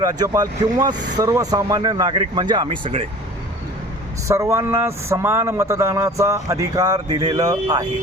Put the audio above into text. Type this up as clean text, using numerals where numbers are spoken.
राज्यपाल किंवा सर्वसामान्य नागरिक म्हणजे आम्ही सगळे, सर्वांना समान मतदानाचा अधिकार दिलेला आहे.